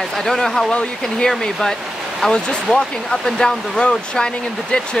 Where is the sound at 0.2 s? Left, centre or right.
Centre.